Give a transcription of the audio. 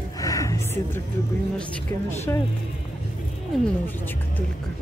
Все друг другу немножечко мешают. Немножечко только.